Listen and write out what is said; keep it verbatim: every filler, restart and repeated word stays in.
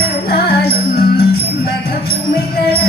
വളർന്നാലും ചെമ്പക ഭൂമി.